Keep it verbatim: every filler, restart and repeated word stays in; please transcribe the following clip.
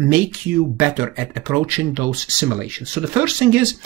make you better at approaching those simulations. So the first thing is